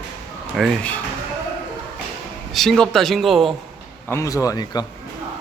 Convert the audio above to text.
에이, 싱겁다 싱거워. 안 무서워하니까.